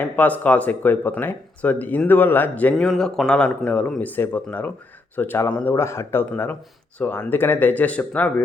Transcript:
Pass calls ఎక్కువైపోతున్నాయి. So ఇందువల్ల జెన్యూన్గా కొనాలనుకునే వాళ్ళు మిస్ అయిపోతున్నారు. సో చాలామంది కూడా హర్ట్ అవుతున్నారు. సో అందుకనే దయచేసి చెప్తున్నా.